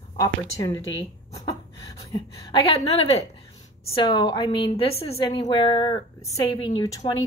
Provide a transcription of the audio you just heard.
Opportunity. I got none of it. So, I mean, this is anywhere saving you 20.